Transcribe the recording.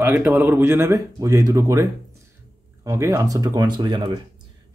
আগেরটা ভালো করে বুঝে নেবে, বুঝে এই দুটো করে আমাকে আনসারটা কমেন্টস করে জানাবে।